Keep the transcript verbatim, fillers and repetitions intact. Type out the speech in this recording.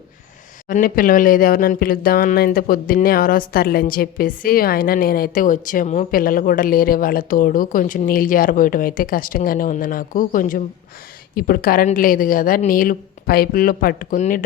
ఎవరిని పిలవలేదు, ఎవరినైనా పిలుద్దామన్నా ఇంత పొద్దున్నే ఎవరు వస్తారులే అని చెప్పేసి ఆయన నేనైతే వచ్చాము. పిల్లలు కూడా లేరే వాళ్ళ తోడు. కొంచెం నీళ్ళు జారబోయటం అయితే కష్టంగానే ఉంది నాకు. కొంచెం ఇప్పుడు కరెంట్ లేదు కదా, నీళ్ళు పైపుల్లో పట్టుకుని.